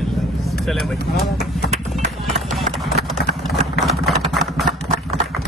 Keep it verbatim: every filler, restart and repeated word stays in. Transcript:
चलें भाई।